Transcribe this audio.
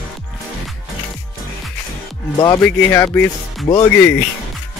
బాబీకి happy Bhogi.